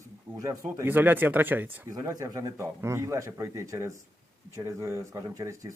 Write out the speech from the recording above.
Уже в сотих Ізоляція втрачається. Ізоляція вже не та. Їй легше пройти через, скажімо, через ті.